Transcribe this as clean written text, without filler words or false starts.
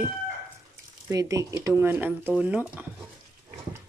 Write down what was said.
Pwede idungan ang tuno.